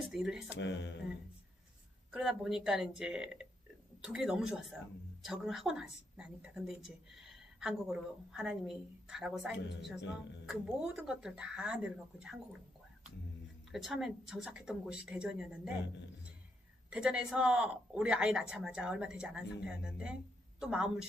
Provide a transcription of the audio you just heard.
일을 했었고요. 네. 그러다 보니까 이제 독일이 너무 좋았어요. 적응을 하고 나니까. 근데 이제 한국으로 하나님이 가라고 사인을 주셔서 그 모든 것들 다 내려놓고 이제 한국으로 온 거예요. 그래서 처음엔 정착했던 곳이 대전이었는데 대전에서 우리 아이 낳자마자 얼마 되지 않은 상태였는데 또 마음을.